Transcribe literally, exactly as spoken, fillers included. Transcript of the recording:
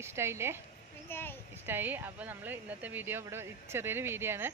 ഇഷ്ടമായില്ലേ? ഇഷ്ടമായി. അപ്പോൾ നമ്മൾ ഇന്നത്തെ വീഡിയോ ഇവിടെ ചെറിയൊരു വീഡിയോ ആണ്.